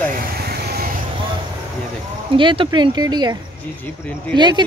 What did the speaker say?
ये देखिए, ये तो प्रिंटेड ही है। जी जी, प्रिंटेड। ये।